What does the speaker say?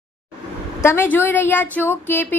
તમે જોઈ રહ્યા છો કેપી.